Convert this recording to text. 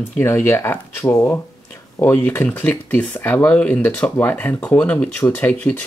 your app drawer, or you can click this arrow in the top right hand corner, which will take you to